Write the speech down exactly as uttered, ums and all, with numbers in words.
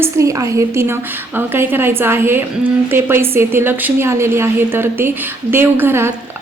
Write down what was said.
स्त्री आहे तिनं काय करायचं आहे, ते पैसे, ते लक्ष्मी आलेली आहे तर ते देवघरात.